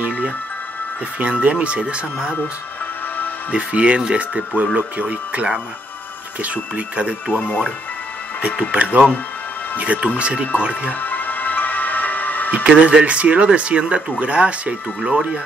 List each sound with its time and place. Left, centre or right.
1.2 s speech: right
3.5 s speech: right
7.3 s speech: left
8.4 s speech: right
10.9 s music: left
12.4 s speech: right